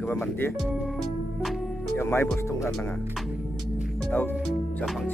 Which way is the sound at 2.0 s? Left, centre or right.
Left.